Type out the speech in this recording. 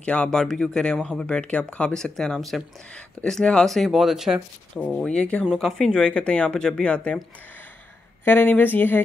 कि आप बारबेक्यू करें, वहाँ पर बैठ के आप खा भी सकते हैं आराम से। तो इस लिहाज से ये बहुत अच्छा है। तो ये कि हम लोग काफ़ी इंजॉय करते हैं यहाँ पर जब भी आते हैं। खैर एनीवेज ये है।